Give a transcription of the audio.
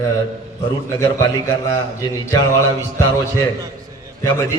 ભરૂચ નગરપાલિકાના જે નીચાણવાળા વિસ્તારો છે ત્યાં બધી.